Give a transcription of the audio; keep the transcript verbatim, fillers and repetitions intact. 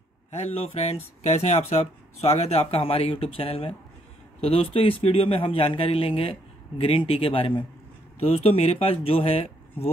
Hello friends, कैसे हैं आप सब। स्वागत है आपका हमारे यूट्यूब चैनल में। तो दोस्तों, इस वीडियो में हम जानकारी लेंगे ग्रीन टी के बारे में। तो दोस्तों, मेरे पास जो है वो।